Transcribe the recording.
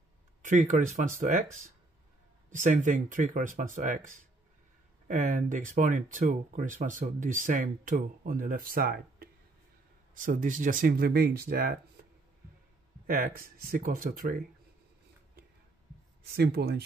3 corresponds to x. The same thing, 3 corresponds to x. And the exponent 2 corresponds to the same 2 on the left side. So this just simply means that x is equal to 3. Simple and